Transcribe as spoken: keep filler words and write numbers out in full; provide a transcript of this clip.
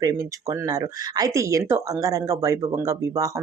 ప్రేమించుకున్నారు. అయితే ఎంతో అంగరంగ వైభవంగా వివాహం.